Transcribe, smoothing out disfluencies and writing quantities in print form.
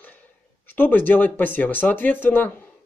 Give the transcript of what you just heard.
Чтобы сделать посевы. Соответственно,